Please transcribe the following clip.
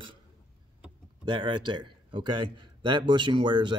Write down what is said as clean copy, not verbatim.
That right there, okay? That bushing wears